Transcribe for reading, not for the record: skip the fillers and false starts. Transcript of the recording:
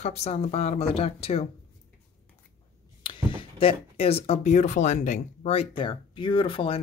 Cups on the bottom of the deck too. That is a beautiful ending right there. Beautiful ending.